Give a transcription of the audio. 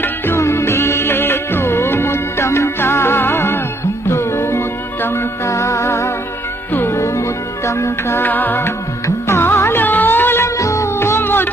ചുണ്ടിലെ തൂമുത്തം താ, തൂമുത്തം താ, തൂമുത്തം താ. ആലോലം.